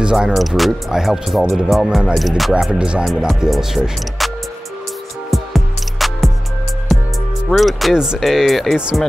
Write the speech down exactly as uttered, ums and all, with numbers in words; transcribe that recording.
Designer of Root. I helped with all the development. I did the graphic design, but not the illustration. Root is a asymmetric